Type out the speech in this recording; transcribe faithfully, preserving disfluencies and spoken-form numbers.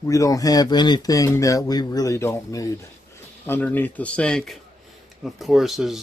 We don't have anything that we really don't need. Underneath the sink, of course, is